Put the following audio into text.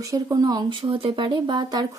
কোষের কোনো অংশ হতে পারে বা তার।